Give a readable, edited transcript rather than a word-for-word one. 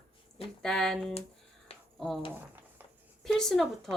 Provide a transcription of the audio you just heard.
일단 필스너부터